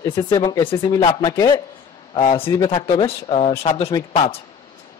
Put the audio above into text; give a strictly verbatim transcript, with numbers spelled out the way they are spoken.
SSC এবং SSC মিলে আপনাকে সিজিপিএ থাকতে হবে সাত দশমিক পাঁচ।